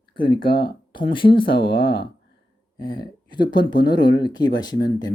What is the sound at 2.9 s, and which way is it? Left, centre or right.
Speech, centre.